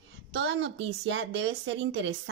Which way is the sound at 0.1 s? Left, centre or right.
Right.